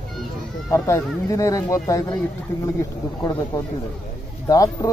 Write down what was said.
ಅರ್ಥ ಆಯ್ತು. ಇಂಜಿನಿಯರಿಂಗ್ ಓದ್ತಾ ಇದ್ರೆ ಇಷ್ಟು ತಿಂಗಳಿಗೆ ಇಷ್ಟು ದುಡ್ಡು ಕೊಡಬೇಕು ಅಂತಿದೆ. ಡಾಕ್ಟ್ರು.